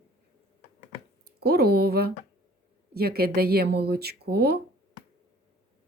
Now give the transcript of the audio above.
Корова, яке дає молочко.